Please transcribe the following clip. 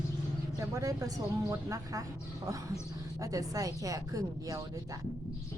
แต่บ่ได้ผสมหมดนะคะ เราจะใส่แค่ครึ่งเดียวเด้อจ้ะ